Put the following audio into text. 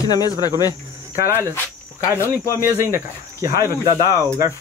Aqui na mesa pra comer. Caralho, o cara não limpou a mesa ainda, cara. Que raiva que dá o garfo.